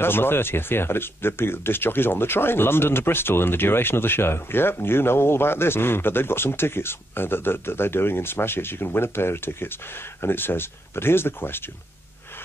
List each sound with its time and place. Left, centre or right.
0.0 s speech: left